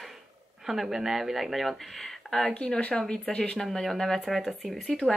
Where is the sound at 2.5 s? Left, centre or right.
Left; by 4.2 s centre.